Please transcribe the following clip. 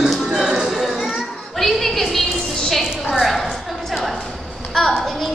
What do you think it means to shake the world? Pocatello. Oh, it means